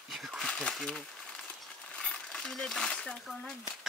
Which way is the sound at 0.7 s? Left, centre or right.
Centre.